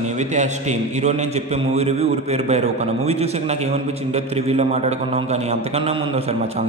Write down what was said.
With S team. ఈరోజు నేను చెప్పే మూవీ రివ్యూ ఊరి పేరు భైరవకోన. మూవీ చూసాక నాకు ఏమనిపించింది డెప్త్ రివ్యూలో మాట్లాడుకున్నాం. కానీ అంతకన్నా ముందు ఒకసారి మా ఛానల్.